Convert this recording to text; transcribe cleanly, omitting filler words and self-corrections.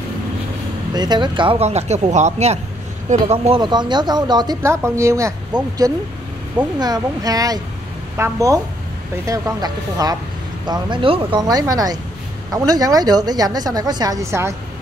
Tùy theo kích cỡ bà con đặt cho phù hợp nha. Khi bà con mua bà con nhớ có đo tiếp láp bao nhiêu nha, 49, 4, 42, 34, tùy theo con đặt cho phù hợp. Còn máy nước bà con lấy máy này, không có nước vẫn lấy được, để dành nó sau này có xài gì xài.